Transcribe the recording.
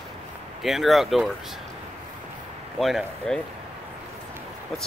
Gander Outdoors. Why not, right? Let's